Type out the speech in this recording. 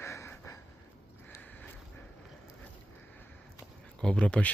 Kobra Paşa.